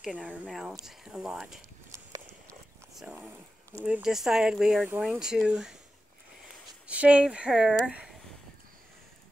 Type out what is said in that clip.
In her mouth a lot. So we've decided we are going to shave her.